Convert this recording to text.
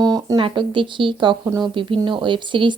নাটক দেখি, কখনো বিভিন্ন ওয়েব সিরিজ।